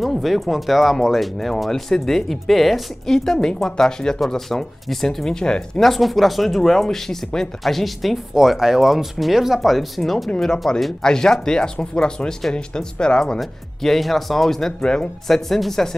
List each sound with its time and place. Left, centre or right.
0.0 s speech: centre
5.8 s speech: centre
10.4 s speech: centre
13.4 s speech: centre